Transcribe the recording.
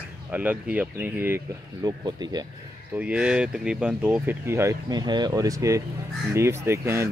अलग ही अपनी ही एक लुक होती है। तो ये तकरीबन 2 फीट की हाइट में है और इसके लीव्स देखें।